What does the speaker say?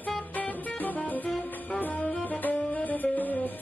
(no speech)